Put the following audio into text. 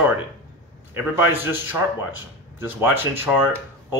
Started. Everybody's just chart watching, just watching chart.